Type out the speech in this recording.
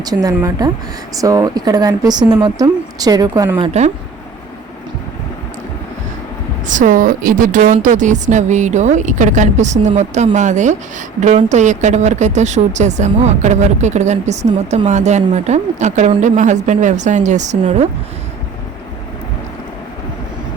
ఉందన్నమాట. సో ఇక్కడ కనిపిస్తుంది మొత్తం చెరుకు అనమాట. సో ఇది డ్రోన్తో తీసిన వీడియో. ఇక్కడ కనిపిస్తుంది మొత్తం మాదే. డ్రోన్తో ఎక్కడి వరకు అయితే షూట్ చేసామో అక్కడ వరకు ఇక్కడ కనిపిస్తుంది మొత్తం మాదే అనమాట. అక్కడ ఉండి మా హస్బెండ్ వ్యవసాయం చేస్తున్నాడు.